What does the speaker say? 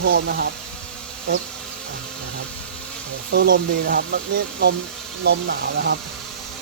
โฮมนะครับ ปึ๊บนะครับ สู้ลมดีนะครับนี่ลมหนาวนะครับ